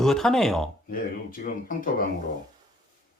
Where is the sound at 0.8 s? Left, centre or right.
Left.